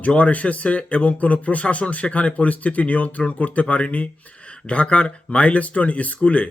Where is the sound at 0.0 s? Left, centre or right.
Left.